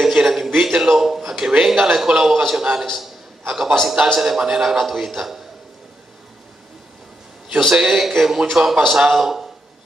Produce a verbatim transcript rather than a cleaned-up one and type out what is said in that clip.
Quieran, invítenlo a que venga a las escuelas vocacionales a capacitarse de manera gratuita. Yo sé que muchos han pasado.